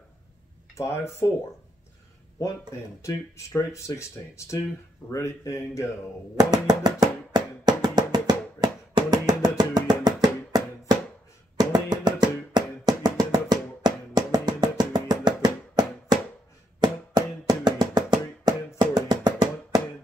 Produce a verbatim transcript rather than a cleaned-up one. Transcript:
Five, four. One and two, straight sixteenths. Two, ready and go. One and a two and three and a four and one and a two and a three and four. One and a two and three and a four and one and a two and a three and four. One and two and a three and four and a one and.